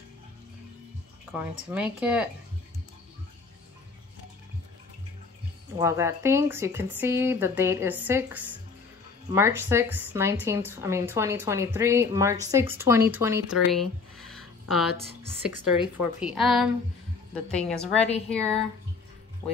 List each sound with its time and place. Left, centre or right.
1.3 s speech: centre
5.8 s speech: centre
15.0 s speech: centre
15.5 s speech: centre
17.7 s a woman's voice: centre
18.3 s speech: centre